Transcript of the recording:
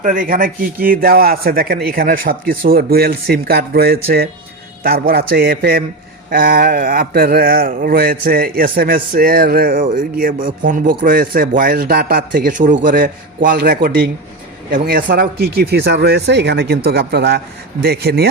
আপনার এখানে কি কি দেওয়া আছে দেখেন, এখানে সব কিছু ডুয়েল সিম কার্ড রয়েছে, তারপর আছে এফএম আপনার রয়েছে, SMS এর ফোন বুক রয়েছে, ভয়েস ডাটা থেকে শুরু করে কল রেকর্ডিং, এবং এছাড়াও কি কি ফিচার রয়েছে এখানে কিন্তু আপনারা দেখে নিয়ে।